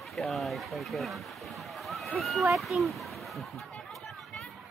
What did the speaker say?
Guys, so good. I'm sweating.